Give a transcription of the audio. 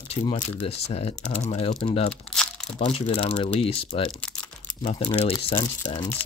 Too much of this set. I opened up a bunch of it on release, but nothing really since then.